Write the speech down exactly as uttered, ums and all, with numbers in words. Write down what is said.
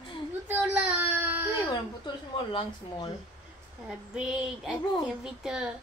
Buto lang. Hindi, walang putol. Small lang, small. A big excavator.